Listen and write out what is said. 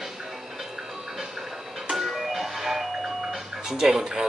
진짜 이건 돼야.